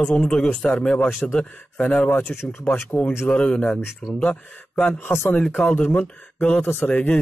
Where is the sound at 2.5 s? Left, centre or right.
Left.